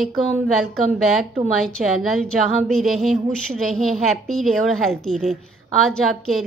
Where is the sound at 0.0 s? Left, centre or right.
Centre.